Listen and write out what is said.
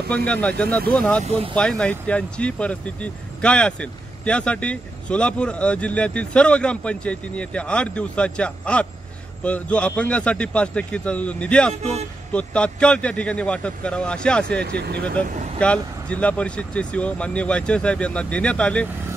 अपंगांना ज्यांना दोन हात दोन पाय नाहीत त्यांची परिस्थिती काय असेल, त्यासाठी सोलापूर जिल्ह्यातील सर्व ग्रामपंचायतींनी येत्या 8 दिवसाच्या आत जो अपंगासाठी 5% जो निधी असतो तो तात्काळ त्या ठिकाणी वाटप करावा अशा आशयाचे एक निवेदन काल जिल्हा परिषदचे सीओ माननीय वायचळ साहेब यांना देण्यात आले.